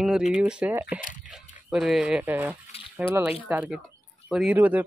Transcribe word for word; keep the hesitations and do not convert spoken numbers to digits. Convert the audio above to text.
ஐநூறு வியூஸு, ஒரு எவ்வளோ லைக் டார்கெட், ஒரு இருபது.